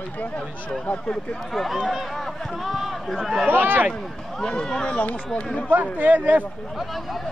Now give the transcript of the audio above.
Go on, Jay. Back there, ref.